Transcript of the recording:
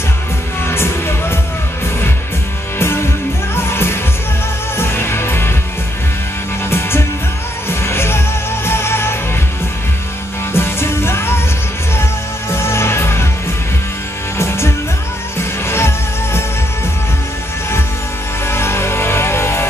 Don't want to love, and the night is young. Tonight is young. Tonight is young. Tonight is young.